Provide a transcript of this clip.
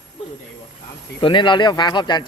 เบอร์ใดวะ 30 ตัวนี้เราเรียกฝาครอบจาน